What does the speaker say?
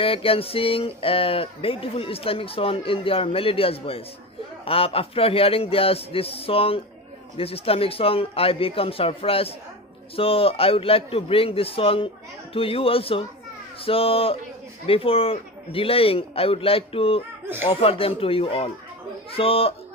They can sing a beautiful Islamic song in their melodious voice. After hearing this song, this Islamic song, I become surprised. So I would like to bring this song to you also. So before delaying, I would like to offer them to you all. So.